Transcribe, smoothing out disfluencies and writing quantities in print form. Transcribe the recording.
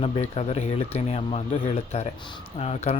ಬೇಕಾದರೆ ಹೇಳುತ್ತೇನೆ ಅಮ್ಮ ಎಂದು ಹೇಳುತ್ತಾರೆ. ಕರ್ಣ.